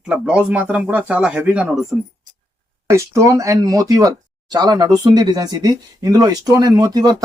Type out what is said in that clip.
ఇట్లా బ్లౌజ్ మాత్రం కూడా చాలా హెవీగా నడుస్తుంది. Stone and Moti work చాలా నడుస్తుంది డిజైన్స్ ఇది. ఇందులో stone and Moti work.